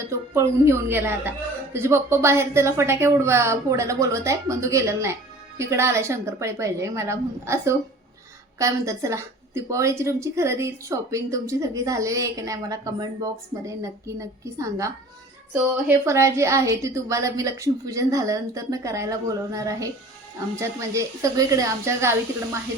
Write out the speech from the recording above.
तो पळून घेऊन गेला. आता तुझे पप्पा बाहेर त्याला फटाके फोडायला बोलवत आहे, पण तो गेलेला नाही. इकडं आलाय, शंकरपाळी पाहिजे मला म्हणून. असो, काय म्हणतात, चला, दीपावलीची तुमची खरेदी, शॉपिंग तुमची सगळी झालेली आहे की नाही, मला कमेंट बॉक्समध्ये नक्की नक्की सांगा. सो हे फराळ जे आहे ते तुम्हाला मी लक्ष्मीपूजन झाल्यानंतर न करायला बोलवणार आहे. आमच्यात म्हणजे सगळीकडे, आमच्या गावी तिकडे माहेरी.